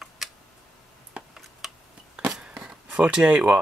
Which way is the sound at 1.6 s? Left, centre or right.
Centre.